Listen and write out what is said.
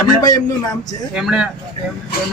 ભાઈ એમનું નામ છે. એમણે.